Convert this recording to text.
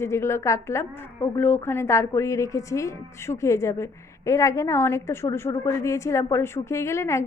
যেগুলো কাটলাম ওগুলো ওখানে দাঁড় করিয়ে রেখেছি, শুকিয়ে যাবে। এর আগে না অনেকটা সরু সরু করে দিয়েছিলাম, পরে শুকিয়ে গেলে না।